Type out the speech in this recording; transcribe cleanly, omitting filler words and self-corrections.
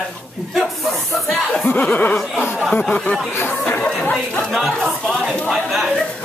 It saps energy from enemies so that they do not respond and fight back.